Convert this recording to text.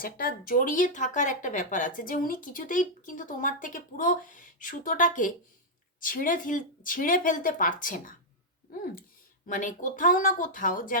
একটা জড়িয়ে থাকার একটা ব্যাপার আছে যে উনি কিছুতেই কিন্তু তোমার থেকে পুরো সুতোটাকে ছিঁড়ে ফেলতে পারছে না। মানে কোথাও না কোথাও যেন।